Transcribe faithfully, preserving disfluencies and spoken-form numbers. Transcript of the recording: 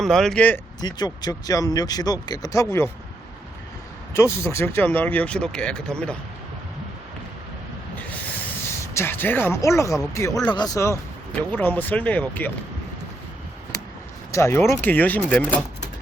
날개 뒤쪽 적재함 역시도 깨끗하고요. 조수석 적재함 날개 역시도 깨끗합니다. 자, 제가 한번 올라가 볼게요. 올라가서 요거를 한번 설명해 볼게요. 자, 요렇게 여시면 됩니다.